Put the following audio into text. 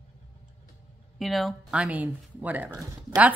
You know, I mean, whatever.